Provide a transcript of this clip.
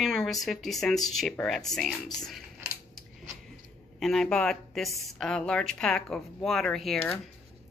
Creamer was 50 cents cheaper at Sam's. And I bought this large pack of water here.